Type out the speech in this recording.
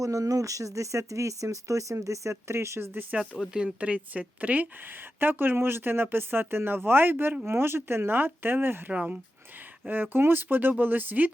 068 173 61 33. Також можете написати на Viber, можете на Telegram. Кому сподобалось відео,